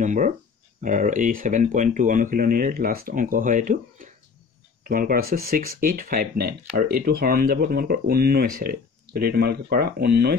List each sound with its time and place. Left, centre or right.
0.0 s speech: right